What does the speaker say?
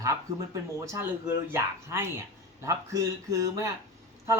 ครับคือมันเป็นโปรโมชั่นเลยคือเราอยากให้อ่ะนะครับคือเมื่อถ้า